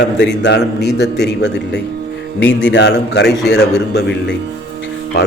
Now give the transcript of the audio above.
தெரிந்தாலும் நீந்த தெரிவதில்லை, நீந்தினாலும் கரை சேர விரும்பவில்லை. பல.